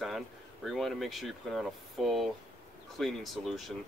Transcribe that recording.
On, where you want to make sure you put on a full cleaning solution.